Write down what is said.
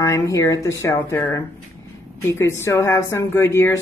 Here at the shelter. He could still have some good years.